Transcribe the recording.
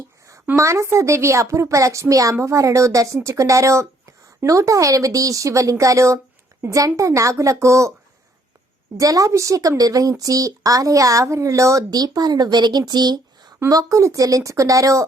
మానసాదేవి అపురూప లక్ష్మి అమ్మవారును దర్శించుకున్నారు. 108 శివలింగాలు, జంట నాగులకు జలాభిషేకం నిర్వహించి ఆలయ ఆవరణలో దీపాలను వెలిగించి మొక్కులు చెల్లించుకున్నారు.